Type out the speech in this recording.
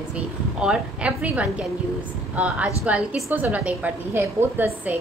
भी और everyone can use. आजकल किसको ज़रूरत नहीं पड़ती है, both the sex.